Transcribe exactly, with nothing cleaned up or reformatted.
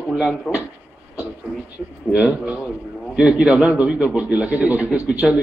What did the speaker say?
Culantro para el ceviche. ¿Ya? Luego el limón. Tienes que ir hablando, Víctor, porque la gente nos está escuchando.